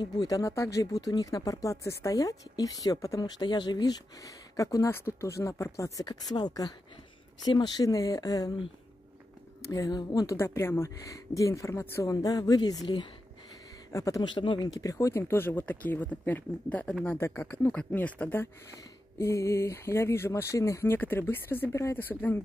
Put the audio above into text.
Будет. Она также и будет у них на паркплаце стоять, и все. Потому что я же вижу, как у нас тут тоже на паркплаце, как свалка. Все машины вон туда прямо, где информацион, да, вывезли. Потому что новенькие приходим, тоже вот такие вот, например, да, надо как, ну, как место, да. И я вижу, машины некоторые быстро забирают, особенно.